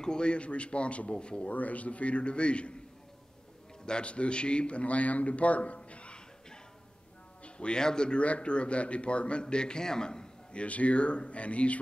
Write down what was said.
Equally as responsible for as the feeder division. That's the sheep and lamb department. We have the director of that department, Dick Hammond, is here, and he's